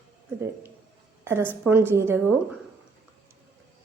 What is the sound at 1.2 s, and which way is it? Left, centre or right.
Speech, centre.